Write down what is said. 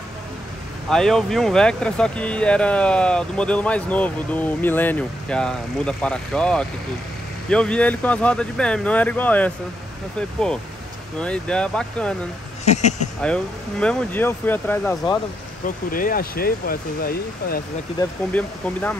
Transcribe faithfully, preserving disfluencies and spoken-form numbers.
Aí eu vi um Vectra, só que era do modelo mais novo, do Millennium, que é a muda para-choque e tudo. E eu vi ele com as rodas de B M, não era igual essa, né? Eu falei, pô, uma ideia bacana, né? Aí eu, no mesmo dia eu fui atrás das rodas, procurei, achei, pô, essas aí, falei, essas aqui devem combinar.